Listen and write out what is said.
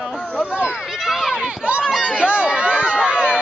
Go!